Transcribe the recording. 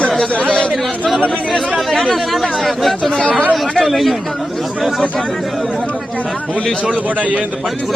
Police వాళ్ళు కూడా ఏంది పట్టుకుని.